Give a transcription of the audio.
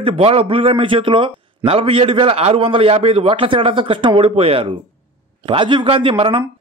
బోళ్ల బుల్లిరామయ్య చేతిలో 47,655 ఓట్ల తేడాతో కృష్ణ ఓడిపోయారు. రాజీవ్ గాంధీ మరణం,